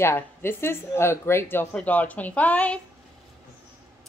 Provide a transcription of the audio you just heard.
Yeah, this is a great deal for $1.25.